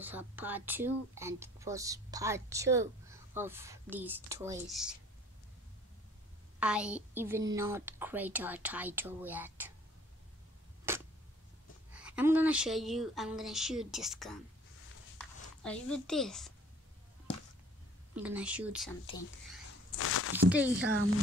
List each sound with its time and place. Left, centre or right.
0.0 s speech: centre
6.6 s speech: centre
10.9 s a sound: centre
11.9 s speech: centre
18.1 s speech: centre
20.0 s a sound: left
20.3 s speech: centre
20.8 s speech: right